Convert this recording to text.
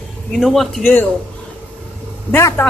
You know what to do. Matt.